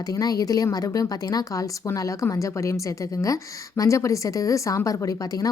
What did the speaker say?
பார்த்திங்கன்னா இதுலேயே மறுபடியும் பார்த்திங்கன்னா 1/4 ஸ்பூன் அளவுக்கு மஞ்சள் பொடியும் சேர்த்துக்குங்க. மஞ்சள் பொடி சேர்த்துக்கு சாம்பார் பொடி பார்த்திங்கன்னா.